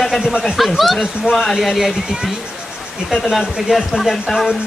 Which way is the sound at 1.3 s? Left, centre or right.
Centre.